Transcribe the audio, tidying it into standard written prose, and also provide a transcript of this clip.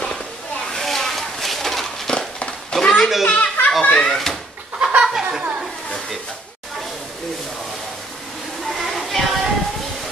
ยกนิดนึงโอเค โอเคครับ